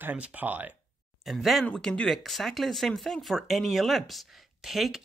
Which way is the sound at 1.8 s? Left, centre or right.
Centre.